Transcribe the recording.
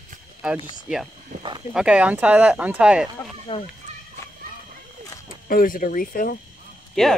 I just, yeah. Okay, untie that, untie it. Oh, is it a refill? Yeah.